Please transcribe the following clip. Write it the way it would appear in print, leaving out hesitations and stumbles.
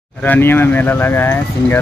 रनिया में मेला लगा है सिंगर।